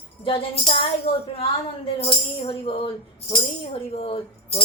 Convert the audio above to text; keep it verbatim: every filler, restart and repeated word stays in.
জয় জয় Nitai Gour প্রেমানন্দের Hari Hari বল, Hari Hari বল।